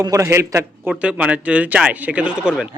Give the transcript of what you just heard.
কোনো হেল্প করতে মানে যদি চায় সেক্ষেত্রে তো করবেন।